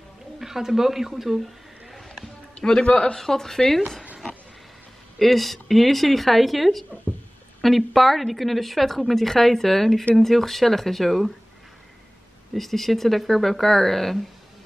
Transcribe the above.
Daar gaat de boom niet goed op. Wat ik wel echt schattig vind, is hier zie je die geitjes. En die paarden die kunnen dus vet goed met die geiten. Die vinden het heel gezellig en zo. Dus die zitten lekker bij elkaar.